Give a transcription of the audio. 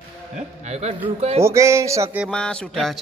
Ayo kan dulu. Oke, skema sudah.